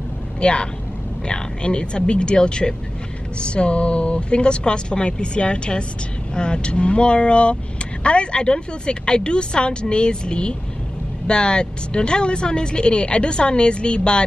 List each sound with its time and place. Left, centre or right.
0.4 s a woman's voice: left